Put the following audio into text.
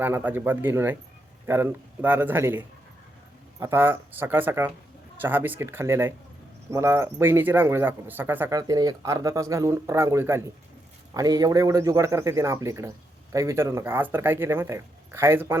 रानात अजिबात गेलो नाही, कारण दारं झालेली आहे. आता सकाळ सकाळ चहा बिस्किट खाल्लेला आहे. तुम्हाला बहिणीची रांगोळी दाखवतो. सकाळ सकाळ तिने एक अर्धा तास घालून रांगोळी काढली आणि एवढं एवढं जुगाड करते ते ना आपल्या इकडं, काही विचारू नका. आज तर काय केलं माहिती आहे का? खायचं पान.